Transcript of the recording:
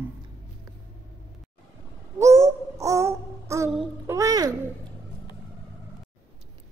V-A-N, van.